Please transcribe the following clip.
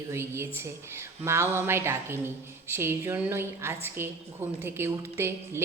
হয়ে গিয়েছে, মাও আমায় ডাকেনি, সেই জন্যই আজকে ঘুম থেকে উঠতে।